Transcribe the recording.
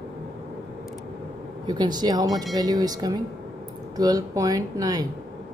You can see how much value is coming, 12.9.